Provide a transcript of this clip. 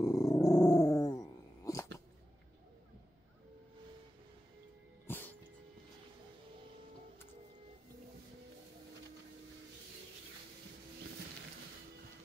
(no speech)